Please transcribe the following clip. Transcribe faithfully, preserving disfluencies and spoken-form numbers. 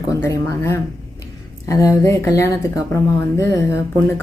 இருக்கும் தெரியுமாங்க? அதாவது கல்யாணத்துக்கு அப்புறமா வந்து பொண்ணுக்கு.